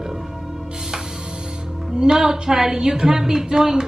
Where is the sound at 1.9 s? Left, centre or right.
Right.